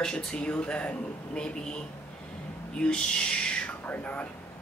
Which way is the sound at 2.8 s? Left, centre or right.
Centre.